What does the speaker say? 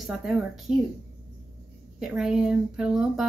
Thought they were cute. Fit right in, put a little bow.